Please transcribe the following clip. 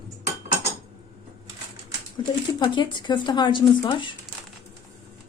Burada 2 paket köfte harcımız var.